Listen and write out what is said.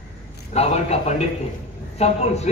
रावण का पंडित के संपूर्ण।